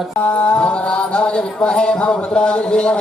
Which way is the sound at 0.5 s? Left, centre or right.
Left.